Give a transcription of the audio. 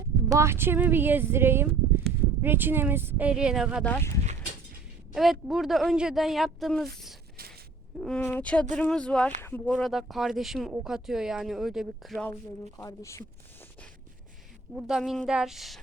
Bahçemi bir gezdireyim. Reçinemiz eriyene kadar. Evet, burada önceden yaptığımız çadırımız var. Bu arada kardeşim ok atıyor, yani öyle bir kral benim kardeşim. Burada minder.